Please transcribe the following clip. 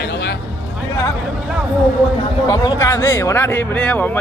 ความรู้การนี่หัวหน้าทีมอยู่นี่ครับผม。